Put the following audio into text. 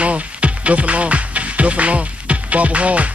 Long, North and Long, North and Long, Bubble Hall.